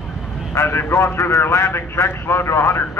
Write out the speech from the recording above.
As they've gone through their landing check, slowed to 100.